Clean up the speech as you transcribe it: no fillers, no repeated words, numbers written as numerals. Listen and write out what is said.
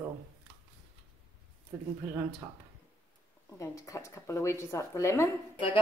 So we can put it on top. I'm going to cut a couple of wedges out the lemon. I go